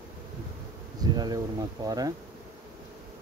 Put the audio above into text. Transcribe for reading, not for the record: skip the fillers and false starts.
Zilele următoare.